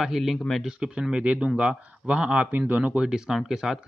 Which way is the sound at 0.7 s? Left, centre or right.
Centre.